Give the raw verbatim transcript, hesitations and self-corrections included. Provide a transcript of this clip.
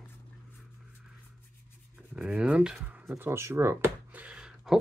And that's all she wrote.